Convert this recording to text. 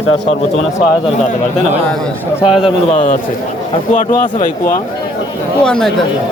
এটা সর্বোচ্চ মানে 6000 যেতে পারে, তাই না ভাই? 6000 মতো বাজার যাচ্ছে। আর কুয়া টোয়া আছে ভাই? কুয়া কুয়া নাই দাদা।